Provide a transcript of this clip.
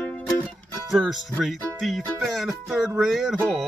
First rate thief and a third rate whore.